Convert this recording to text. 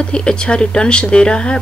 ही अच्छा रिटर्न्स दे रहा है।